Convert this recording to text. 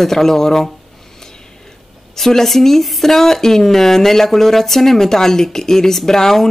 Tra loro. Sulla sinistra, nella colorazione Metallic Iris Brown.